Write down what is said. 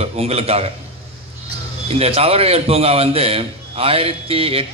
உங்களுக்காக. இந்த தாவரவியல் பூங்கா வந்து 1800.